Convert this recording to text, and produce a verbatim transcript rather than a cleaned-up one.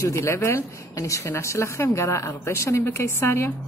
ג'ודי לבל, אני שכנה שלכם, גרה הרבה שנים בקיסריה.